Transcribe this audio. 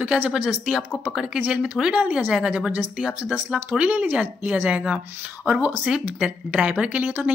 तो क्या ज़बरदस्ती आपको पकड़ के जेल में थोड़ी डाल दिया जाएगा? ज़बरदस्ती आपसे 10 लाख थोड़ी ले लिया जाएगा। और वो सिर्फ ड्राइवर के लिए तो नहीं।